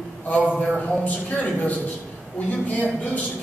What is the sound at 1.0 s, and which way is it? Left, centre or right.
A man's voice, left.